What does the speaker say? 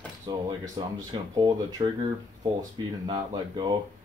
So like I said, I'm just going to pull the trigger full speed and not let go.